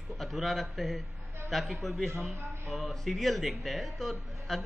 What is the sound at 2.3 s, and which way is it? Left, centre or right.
Speech, right.